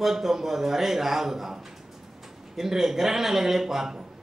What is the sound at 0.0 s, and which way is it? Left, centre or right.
A man's voice, centre.